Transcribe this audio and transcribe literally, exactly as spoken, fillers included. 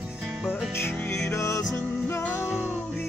But she doesn't know.